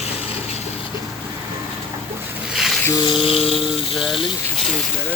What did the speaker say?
Gözəlim çiçəklərə.